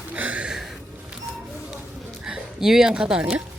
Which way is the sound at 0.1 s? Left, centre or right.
Right.